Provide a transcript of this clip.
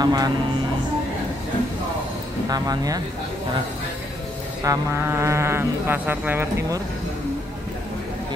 Tamannya, nah, Taman Pasar Klewer Timur.